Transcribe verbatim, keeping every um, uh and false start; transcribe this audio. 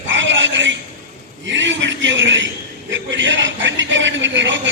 காமராஜரை இழிவுபடுத்தியவர்களை எப்படியெல்லாம் கண்டிக்க வேண்டும் என்ற நோக்கம்.